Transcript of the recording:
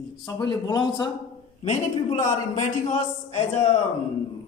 सबैले बोलाउँछ। Many people are inviting us as a